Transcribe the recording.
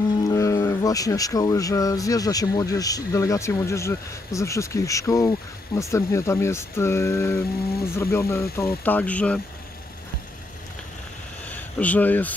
właśnie szkoły, że zjeżdża się młodzież, delegacje młodzieży ze wszystkich szkół. Następnie tam jest zrobione to tak, że jest